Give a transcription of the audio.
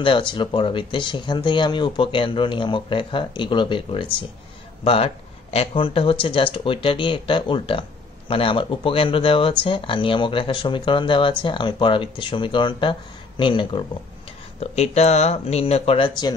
দেওয়া ছিল পরাবৃত্তে, সেখান থেকে আমি উপকেন্দ্র, নিয়ামক রেখা এগুলো বের করেছি। বাট এখনটা হচ্ছে জাস্ট ওইটারই একটা উল্টা, মানে আমার উপকেন্দ্র দেওয়া আছে আর নিয়ামক রেখার সমীকরণ দেওয়া আছে, আমি পরাবৃত্তের সমীকরণটা নির্ণয় করব। তো এটা নির্ণয় করার